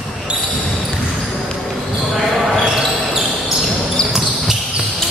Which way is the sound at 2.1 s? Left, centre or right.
Centre.